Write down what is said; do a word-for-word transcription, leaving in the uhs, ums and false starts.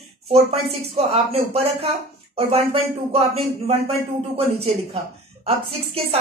Four point six को आपने ऊपर रखा और one point two को आपने one point two to को नीचे लिखा। अब सिक्स के साथ।